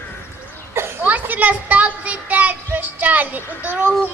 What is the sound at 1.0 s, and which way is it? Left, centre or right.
A woman's voice, right.